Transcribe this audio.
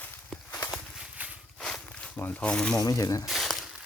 หมอนทองมันมองไม่เห็นนะ